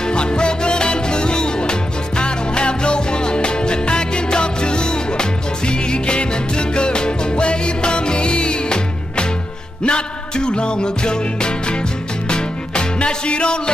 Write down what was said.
Heartbroken and blue, 'cause I don't have no one that I can talk to. 'Cause he came and took her away from me not too long ago. Now she don't.